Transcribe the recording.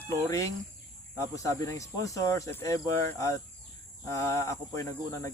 Flooring. Tapos sabi ng sponsors, if ever, at ako po ay nag-una.